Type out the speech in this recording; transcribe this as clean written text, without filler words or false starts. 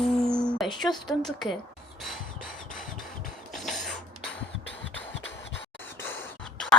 Що це там таке?